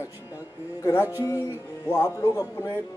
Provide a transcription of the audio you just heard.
कराची वो आप लोग अपने।